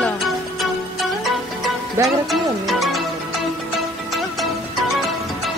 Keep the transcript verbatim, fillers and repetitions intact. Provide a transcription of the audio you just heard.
Bag रख लिया हमने अंदर।